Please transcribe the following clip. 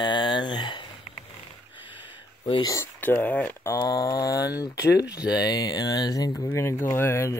And we start on Tuesday, and I think we're going to go ahead.